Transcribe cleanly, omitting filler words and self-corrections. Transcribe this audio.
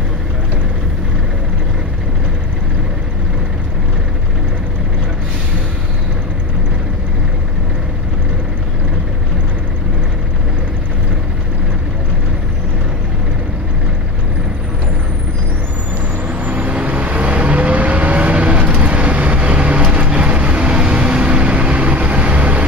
(no speech)